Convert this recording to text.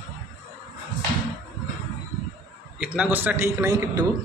इतना गुस्सा ठीक नहीं किट्टू।